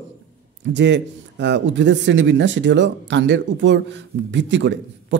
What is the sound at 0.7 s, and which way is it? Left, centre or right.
Speech, right.